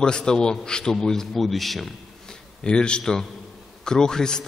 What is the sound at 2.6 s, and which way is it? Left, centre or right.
A man's voice, centre.